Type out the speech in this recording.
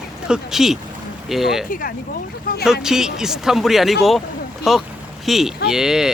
터키. 예. 터키가 아니고 터키 이스탄불이 아니고 터키. 예.